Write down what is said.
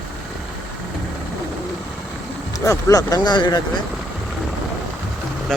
ஃபுல்லாக கிடங்கா கிடக்குது.